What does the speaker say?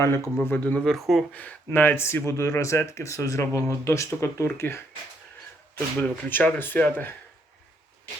Видно наверху. Навіть всі водорозетки, все зроблено до штукатурки. Тут буде виключати стояти.